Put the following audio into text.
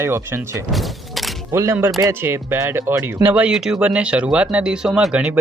Option છે. ભૂલ number 2 છે બેડ ઓડિયો. નવા યુટ્યુબરને શરૂઆતના દિવસોમાં ઘણી